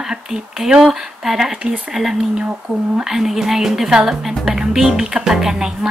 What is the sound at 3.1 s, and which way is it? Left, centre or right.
Speech, centre.